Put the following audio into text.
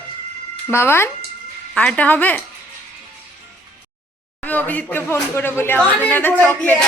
বাবান, আরটা হবে। আমি অভিজিৎকে ফোন করে বলি আমার জন্য একটা চকলেট।